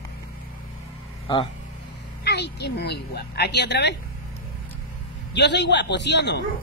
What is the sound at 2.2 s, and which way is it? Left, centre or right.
Speech, left.